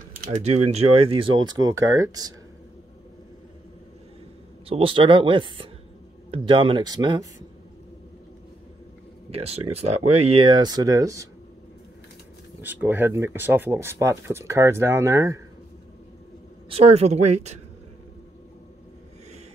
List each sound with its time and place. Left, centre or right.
0.2 s speech: right
4.6 s speech: right
9.3 s speech: right
12.6 s speech: centre
16.6 s speech: right